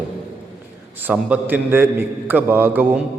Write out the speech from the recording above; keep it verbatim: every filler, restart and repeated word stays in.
സമ്പത്തിന്റെ മിക്ക ഭാഗവും.